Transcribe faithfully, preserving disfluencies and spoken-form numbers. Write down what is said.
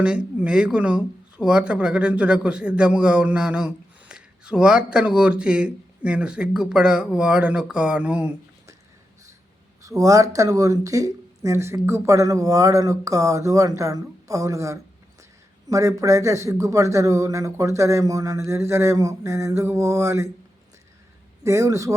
మీకును సువార్త ప్రకటించుటకు సిద్ధముగా ఉన్నాను. సువార్తను గూర్చి నేను సిగ్గుపడవాడను కాను. సువార్తను గురించి నేను సిగ్గుపడను వాడను కాదు అంటాడు పౌలు గారు. మరి ఇప్పుడైతే సిగ్గుపడతారు, నన్ను కొడతారేమో, నన్ను తిడతారేమో, నేను ఎందుకు పోవాలి? దేవుని సువా.